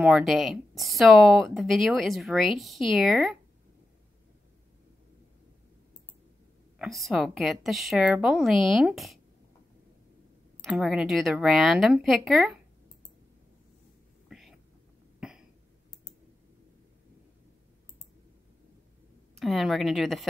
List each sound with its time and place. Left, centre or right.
0.0 s speech: centre
6.8 s speech: centre
10.6 s speech: centre
14.3 s whispering: centre
15.1 s cough: centre
19.3 s speech: centre